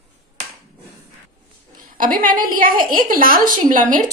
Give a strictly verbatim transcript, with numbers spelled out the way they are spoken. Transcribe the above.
अभी मैंने लिया है एक लाल शिमला मिर्च।